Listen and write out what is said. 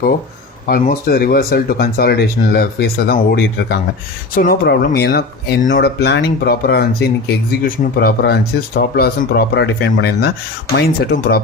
இப்போது almost reversal to கன்சாலிடேஷனில் ஃபேஸில் தான் ஓடிட்டு இருக்காங்க. So no problem. ஏன்னா என்னோட பிளானிங் ப்ராப்பராக இருந்துச்சு, இன்றைக்கி எக்ஸிக்யூஷனும் ப்ராப்பராக இருந்துச்சு, ஸ்டாப் லாஸும் ப்ராப்பராக டிஃபைன் பண்ணியிருந்தேன், மைண்ட் செட்டும் ப்ராப்பராக.